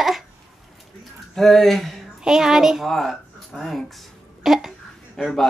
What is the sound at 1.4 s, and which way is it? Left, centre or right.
Speech, centre.